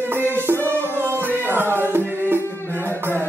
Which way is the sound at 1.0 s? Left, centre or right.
Right.